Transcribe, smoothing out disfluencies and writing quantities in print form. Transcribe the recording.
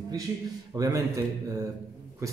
Semplici. Ovviamente.